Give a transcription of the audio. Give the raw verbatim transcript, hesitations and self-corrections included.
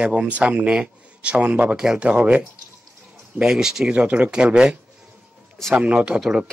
এবং সামনে সমানভাবে খেলতে হবে। ব্যাক স্টিক যতটুকু খেলবে সামনেও ততটুকু।